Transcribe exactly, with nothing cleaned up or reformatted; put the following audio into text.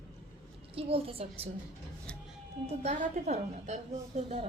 কি বলতে চাচ্ছ? তুমি তো দাঁড়াতে পারো না, তারপর তো দাঁড়াও।